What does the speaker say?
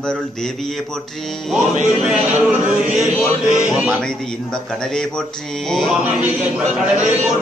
அருள் தேவியே போற்றி. ஓம் அமைதி இன்பக் கடலே போற்றி.